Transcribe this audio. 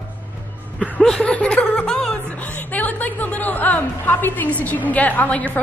Gross. They look like the little poppy things that you can get on your